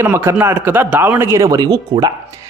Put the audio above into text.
ನಮ್ಮ ಕರ್ನಾಟಕದ ದಾವಣಗೆರೆವರೆಗೂ ಕೂಡ.